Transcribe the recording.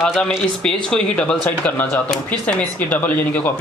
लिहाजा मैं इस पेज को ही डबल साइड करना चाहता हूँ। फिर से मैं इसकी डबल यानी कि कॉपी।